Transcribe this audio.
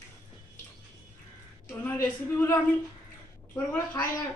তো ওনার রেসিপিগুলো আমি করে করে খাই আর।